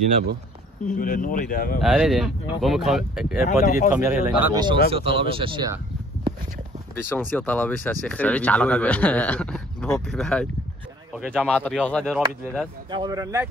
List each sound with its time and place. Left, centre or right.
0.8 s speech: left
1.8 s speech: centre
4.6 s speech: centre
7.0 s speech: centre
12.9 s speech: centre